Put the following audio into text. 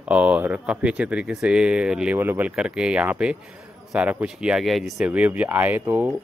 और काफ़ी अच्छे तरीके से लेवल वेवल करके यहाँ पे सारा कुछ किया गया है, जिससे वेव आए तो।